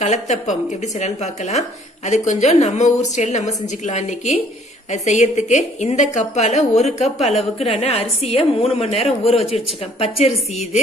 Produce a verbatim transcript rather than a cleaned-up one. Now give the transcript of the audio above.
கலத்தப்பம் எப்படி செய்யலாம்னு பார்க்கலாம். அது கொஞ்சம் நம்ம ஊர் ஸ்டைல் நம்ம செஞ்சுக்கலாம் இன்னைக்கு. அது செய்யறதுக்கு இந்த கப்பால ஒரு கப் அளவுக்கு நான் அரிசியை மூணு மணி நேரம் ஊற வச்சு வச்சிருக்கேன். பச்சரிசி இது.